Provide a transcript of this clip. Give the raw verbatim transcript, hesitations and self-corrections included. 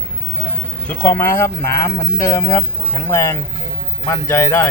ชุดคอม้าครับหนาเหมือนเดิมครับ แข็งแรง มั่นใจได้